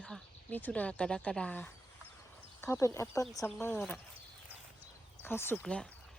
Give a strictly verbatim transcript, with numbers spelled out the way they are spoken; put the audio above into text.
ค่ะ มิถุนากรกฎา เขาเป็นแอปเปิล summer น่ะ เขาสุกแล้ว